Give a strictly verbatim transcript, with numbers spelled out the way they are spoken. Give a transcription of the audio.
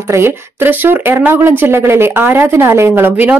യാത്രയിൽ തൃശൂർ, എറണാകുളം ജില്ലകളിലെ ആരാധനാലയങ്ങളും വിനോദ.